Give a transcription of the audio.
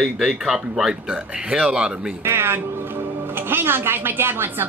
They copyright the hell out of me. And hang on, guys, my dad wants something.